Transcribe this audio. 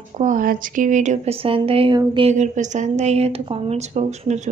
आपको आज की वीडियो पसंद आई होगी। अगर पसंद आई है तो कमेंट्स बॉक्स में।